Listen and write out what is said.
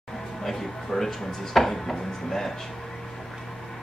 Mikey, if Berdych wins this game, he wins the match.